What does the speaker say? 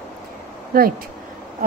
Right.